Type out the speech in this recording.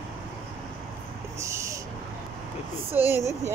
So yanzu.